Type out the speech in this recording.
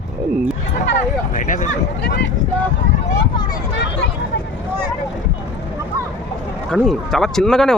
కానీ చాలా చిన్నగానే.